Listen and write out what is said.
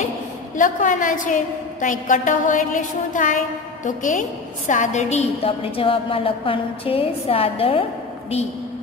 લખવાના છે. તો અહીં કટહ એટલે શું થાય? તો કે સાદડી. તો આપણે જવાબમાં લખવાનું છે સાદડી.